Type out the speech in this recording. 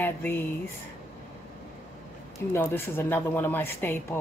Add these. You know, this is another one of my staples.